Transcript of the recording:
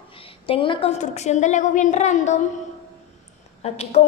Tengo una construcción de Lego bien random. Aquí con